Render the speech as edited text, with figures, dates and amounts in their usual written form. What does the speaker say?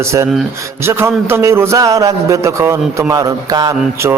যখন তুমি রোজা রাখবে তখন তোমার কান, চোখ।